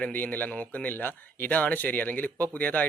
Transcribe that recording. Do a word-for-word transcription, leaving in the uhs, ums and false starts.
എന്ത് ചെയ്യുന്നില്ല, നോക്കുന്നില്ല. ഇതാണ് ശരി. അല്ലെങ്കിൽ ഇപ്പോൾ പുതിയതായിട്ട്.